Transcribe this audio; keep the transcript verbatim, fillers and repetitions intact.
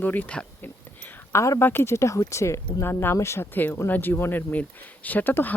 থাকবেন। আর বাকি যেটা হচ্ছে ওনার নামের সাথে ওনার জীবনের মিল, সেটা তো।